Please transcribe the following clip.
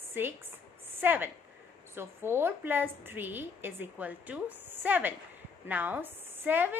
6, 7. So 4 plus 3 is equal to 7. Now 7